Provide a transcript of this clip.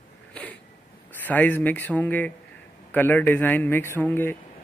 Size mix होंगे, colour design mix होंगे।